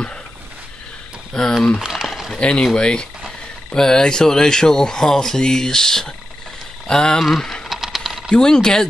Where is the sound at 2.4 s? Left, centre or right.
Left.